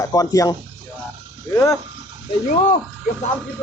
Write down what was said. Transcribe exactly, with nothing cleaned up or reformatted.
ก่อนเที่ยง เออแต่อยู่เกือบสามสิบ